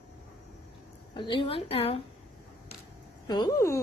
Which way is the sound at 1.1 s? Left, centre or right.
Centre.